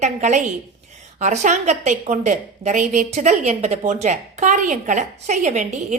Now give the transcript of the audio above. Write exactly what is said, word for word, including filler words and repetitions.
திட்டங்களை அரசாங்கத்தை கொண்டு நிறைவேற்றுதல் என்பது போன்ற காரியங்களை செய்ய வேண்டி.